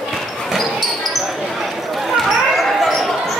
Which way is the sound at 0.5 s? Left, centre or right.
Centre.